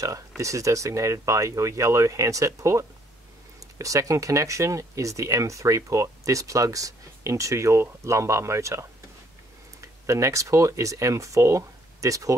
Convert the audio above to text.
This is designated by your yellow handset port. Your second connection is the M3 port. This plugs into your lumbar motor. The next port is M4. This port